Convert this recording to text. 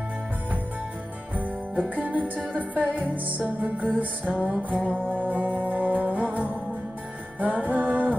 Looking into the face of the goose snow.